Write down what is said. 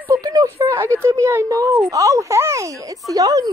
Boku no Hero Academia, I know. Oh, hey, it's Young.